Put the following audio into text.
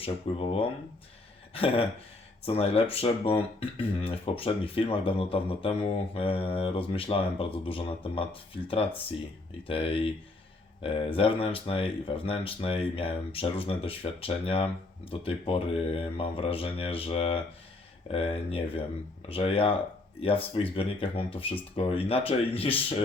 Przepływową. Co najlepsze, bo w poprzednich filmach dawno, dawno temu rozmyślałem bardzo dużo na temat filtracji i tej zewnętrznej i wewnętrznej. Miałem przeróżne doświadczenia. Do tej pory mam wrażenie, że nie wiem, że ja w swoich zbiornikach mam to wszystko inaczej niż